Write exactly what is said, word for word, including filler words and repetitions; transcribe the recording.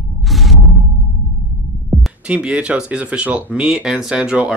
Team B H House is official. Me and Sandro are